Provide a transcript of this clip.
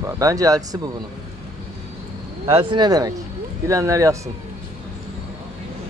Bence eltisi bu bunun. Elti ne demek? Bilenler yazsın.